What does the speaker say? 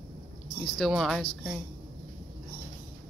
You still want ice cream?